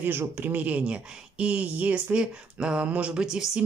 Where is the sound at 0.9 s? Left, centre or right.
Right.